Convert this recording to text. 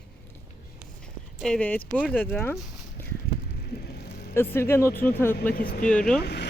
Evet, burada da ısırgan otunu tanıtmak istiyorum.